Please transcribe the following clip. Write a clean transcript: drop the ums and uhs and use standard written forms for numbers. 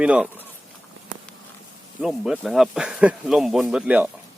พี่น้อง ล่มเบิดนะครับ ล่มบนเบิดแล้ว